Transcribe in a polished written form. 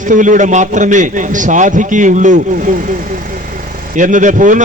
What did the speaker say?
ക്രിസ്തുവിലൂടെ മാത്രമേ സാധിക്കുകയുള്ളൂ എന്നത് പൂർണ്ണ.